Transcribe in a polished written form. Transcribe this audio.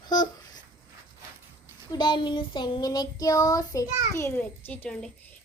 കുടാമിനസ് എങ്ങനെയൊക്കെയോ സെറ്റ് ചെയ്ത് വെച്ചിട്ടുണ്ട്.